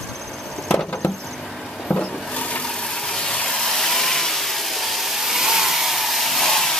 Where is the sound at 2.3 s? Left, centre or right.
Left.